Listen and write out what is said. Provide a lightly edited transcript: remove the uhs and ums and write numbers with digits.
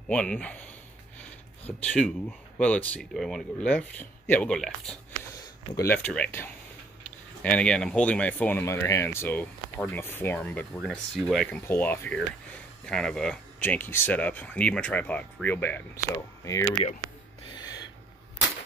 One, two. Well, let's see. Do I want to go left? Yeah, we'll go left. We'll go left to right. And again, I'm holding my phone in my other hand, so pardon the form, but we're going to see what I can pull off here. Kind of a janky setup. I need my tripod real bad, so here we go.